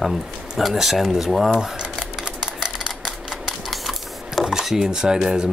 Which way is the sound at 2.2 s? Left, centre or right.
Centre.